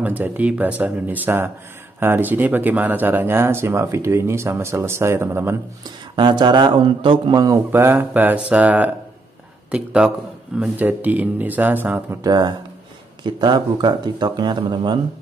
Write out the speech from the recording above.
Menjadi bahasa Indonesia. Nah, di sini bagaimana caranya? Simak video ini sampai selesai ya teman-teman. Nah, cara untuk mengubah bahasa TikTok menjadi Indonesia sangat mudah. Kita buka TikToknya teman-teman.